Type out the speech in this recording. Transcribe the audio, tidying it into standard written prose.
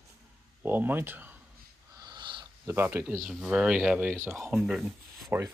Wall mount. The battery is very heavy, it's 145.